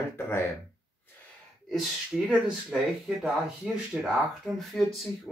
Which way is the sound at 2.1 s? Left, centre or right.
Centre.